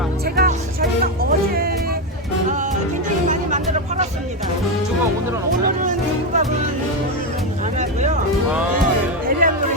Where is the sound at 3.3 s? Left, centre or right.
Right.